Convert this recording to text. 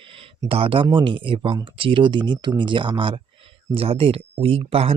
দাদামণি এবং চিরদিনই তুমি যে আমার, যাদের উইক।